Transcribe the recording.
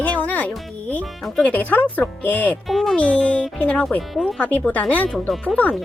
헤어는 여기 양쪽에 되게 사랑스럽게 꽃무늬 핀을 하고 있고 바비보다는 좀 더 풍성합니다.